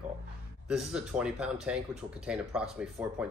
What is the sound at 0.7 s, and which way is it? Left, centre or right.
Speech, centre.